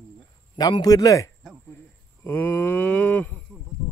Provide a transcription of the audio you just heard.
ดำพืดเลย ดำพืดเลย